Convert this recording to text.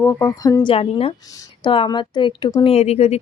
কখন জানি না। তো আমার তো একটুখানি এদিক ওদিক।